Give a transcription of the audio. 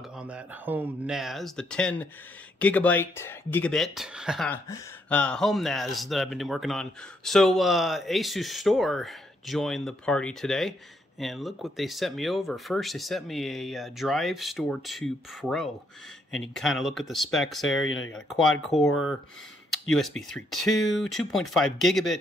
On that home NAS, the 10 gigabit home NAS that I've been working on. So ASUSTOR joined the party today, and look what they sent me over. First, they sent me a DriveStor 2 Pro, and you can kind of look at the specs there. You know, you got a quad core, USB 3.2, 2.5 gigabit